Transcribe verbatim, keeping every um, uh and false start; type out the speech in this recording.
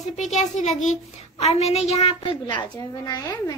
Recipe कैसी लगी। और मैंने यहाँ पर गुलाब जामुन बनाए हैं।